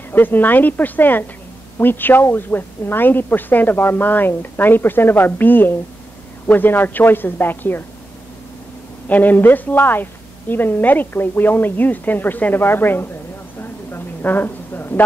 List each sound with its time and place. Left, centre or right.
0.1 s a woman's voice: left
9.0 s a woman's voice: left
13.6 s a sound: left